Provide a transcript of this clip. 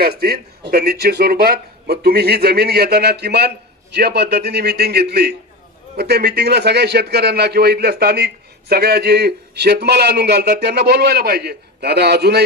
असतील तर निश्चित स्वरूपात मग तुम्ही ही जमीन घेताना किमान ज्या पद्धतीने मिटिंग घेतली, मग त्या मिटिंगला सगळ्या शेतकऱ्यांना किंवा इथल्या स्थानिक सगळ्या जे शेतमाल आणून घालतात त्यांना बोलवायला पाहिजे. दादा, अजूनही.